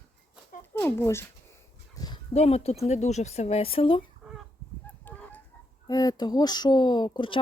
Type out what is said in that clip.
О, Боже. Дома тут не дуже все весело. Того, що курча.